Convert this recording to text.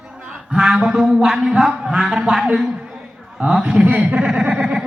ห่างประตูวันหนึงครับ ห่างกันวันหนึ่ง โอเค